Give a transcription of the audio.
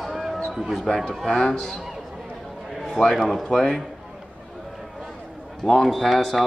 Scoopers back to pass. Flag on the play. Long pass out.